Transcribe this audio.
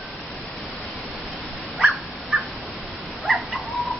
(no speech)